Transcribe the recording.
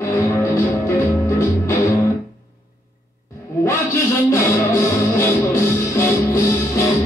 Once is enough.